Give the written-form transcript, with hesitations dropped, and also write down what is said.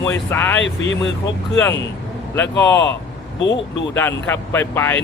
มวยซ้ายฝีมือครบเครื่อง แล้วก็บุดุดันครับไปลาย